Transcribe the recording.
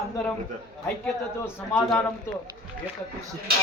అందరం ఐక్యతతో సమాధానంతో ఈ యొక్క క్రిస్టియన్.